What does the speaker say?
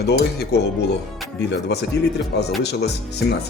Медовий, якого було біля 20 літрів, а залишилось 17.